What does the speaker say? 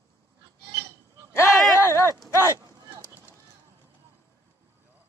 Hei, hei, hei, hei.